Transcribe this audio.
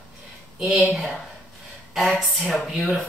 Inhale. Exhale, beautiful.